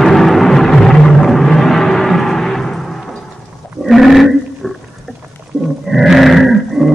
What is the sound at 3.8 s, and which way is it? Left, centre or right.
Wild animals, centre.